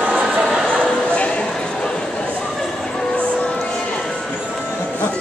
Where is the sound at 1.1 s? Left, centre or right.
Left.